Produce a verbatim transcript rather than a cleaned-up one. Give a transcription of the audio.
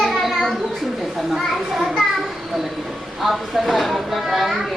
కొన్ని బుక్స్ ఉంటాయి సార్ మాకు వాళ్ళకి. ఆ పుస్తకాల లోపల డ్రాయింగ్.